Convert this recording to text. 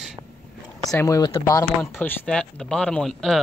Same way with the bottom one, push the bottom one up.